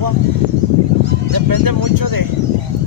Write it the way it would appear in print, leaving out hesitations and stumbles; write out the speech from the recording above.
Depende mucho de.